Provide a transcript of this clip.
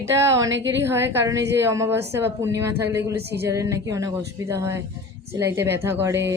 এটা অনেকেরই হয়, কারণ এই যে অমাবস্যা বা পূর্ণিমা থাকলে এগুলো সিজারের নাকি অনেক অসুবিধা হয়, সেলাইতে ব্যথা করে।